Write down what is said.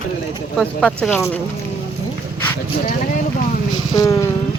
పసుపు పచ్చగా ఉన్నాయి. బెండకాయలు బాగున్నాయి.